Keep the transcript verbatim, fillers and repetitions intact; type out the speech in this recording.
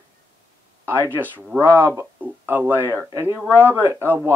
I just rub a layer, and you rub it a while.